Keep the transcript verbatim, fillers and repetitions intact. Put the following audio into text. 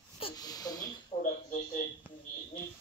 The milk product, they say milk.